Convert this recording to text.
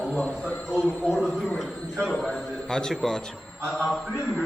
Allah sen oğlum orada durmayın. Uçar o bence. Açık o açık. Arttırıyor mu?